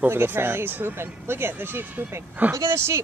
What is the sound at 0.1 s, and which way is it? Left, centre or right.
Speech, right.